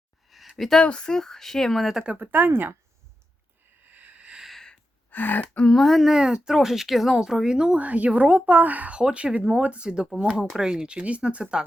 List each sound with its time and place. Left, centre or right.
0.3 s a sound: centre
0.8 s speech: left; by 2.0 s centre
2.1 s speech: right
2.5 s speech: right
3.9 s a sound: right
5.1 s speech: left
5.6 s speech: centre
6.2 s speech: centre
7.8 s a woman's voice: right
9.0 s speech: right